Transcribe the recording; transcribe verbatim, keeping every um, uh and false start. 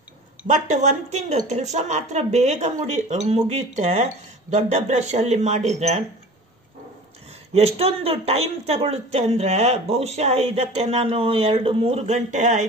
But one thing, ಕೆಲಸ ಮಾತ್ರ ಬೇಗ ಮುಡಿ ಮುಗಿಯುತ್ತೆ ದೊಡ್ಡ ಬ್ರಷಲ್ಲಿ ಮಾಡಿದರೆ. ಎಷ್ಟೊಂದು ಟೈಮ್ ತಗೊಳ್ಳುತ್ತೆ ಅಂದರೆ ಬಹುಶಃ ಇದಕ್ಕೆ ನಾನು ಎರಡು ಮೂರು ಗಂಟೆ ಆಯಿತು.